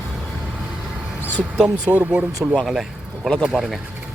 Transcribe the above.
சுத்தம் சோறு போடுன்னு சொல்லுவாங்கள்ல, குளத்தை பாருங்கள்.